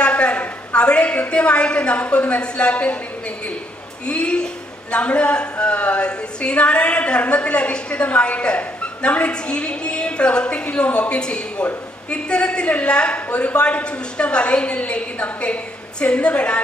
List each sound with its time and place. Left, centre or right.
0.0 s a woman's voice: left
4.1 s a woman's voice: left